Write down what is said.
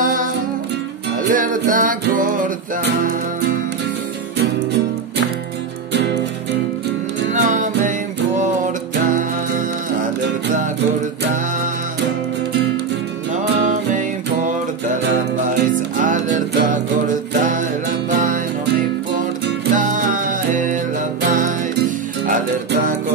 Alerta corta. No me importa, alerta corta. No me importa el advice, alerta corta el advice, no me importa el advice, alerta corta.